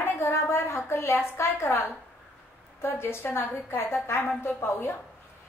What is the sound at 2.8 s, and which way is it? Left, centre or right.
A woman's voice, left.